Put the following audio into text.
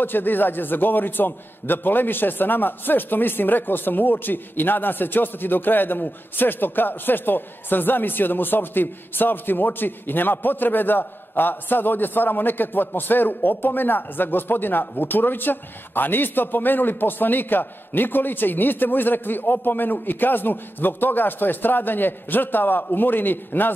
Hoće da izađe za govornicom, da polemiše sa nama. Sve što mislim rekao sam u oči i nadam se da će ostati do kraja da mu sve što sam zamislio da mu saopštim, saopštim u oči i nema potrebe da sad ovdje stvaramo nekakvu atmosferu opomena za gospodina Vučurovića, a niste opomenuli poslanika Nikolića i niste mu izrekli opomenu i kaznu zbog toga što je stradanje žrtava u Murini nazvao.